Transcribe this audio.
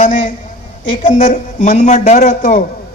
અને એક અંદર મનમાં ડર હતો.